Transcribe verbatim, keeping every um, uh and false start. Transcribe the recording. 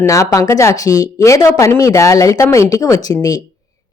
పంకజాక్షి ఏదో పని మీద లలితమ్మ ఇంటికి వచ్చింది.